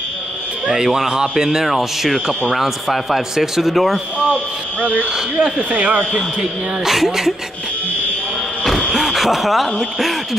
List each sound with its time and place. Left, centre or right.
0.7 s speech: centre
5.4 s speech: right
6.8 s speech: centre
8.9 s speech: centre